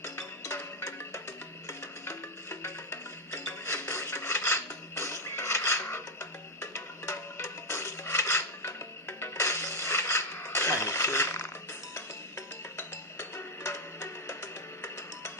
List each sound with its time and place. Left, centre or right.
0.0 s music: left